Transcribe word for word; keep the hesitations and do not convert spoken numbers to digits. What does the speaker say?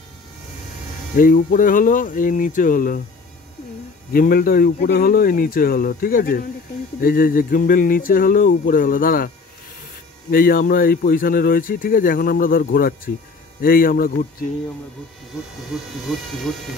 এই উপরে হলো, এই নিচে হলো, গিম্বেলটা এই উপরে হলো, এই নিচে হলো, ঠিক আছে? এই যে যে গিম্বেল নিচে হলো, উপরে হলো। দাঁড়া, এই আমরা এই পজিশনে রয়েছি, ঠিক আছে? এখন আমরা ধর ঘোরাচ্ছি, এই আমরা ঘুরছি, এই আমরা ঘুরছি ঘুরছি ঘুরছি ঘুরছি ঘুরছি।